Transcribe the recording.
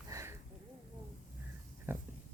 ครับ